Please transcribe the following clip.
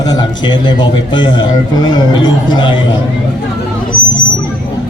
ด้านหลังเคสเลยวอลเปเปอร์ฮะ เปอร์ เป็นรูปคุณนายครับ